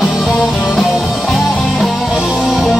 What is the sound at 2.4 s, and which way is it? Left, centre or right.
Music, centre.